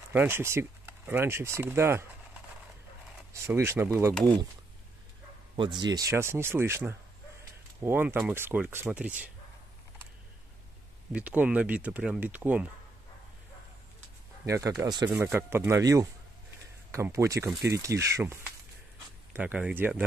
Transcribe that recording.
Раньше всегда слышно было гул. Вот здесь. Сейчас не слышно. Вон там их сколько, смотрите. Битком набито, прям битком. Я как, особенно как подновил компотиком перекисшим. Так, а где? Да.